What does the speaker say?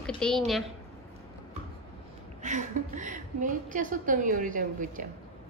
くていいね。めっちゃ外見よるじゃん、ぶーちゃん。